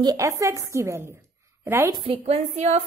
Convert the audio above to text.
F x की value, right? Frequency of.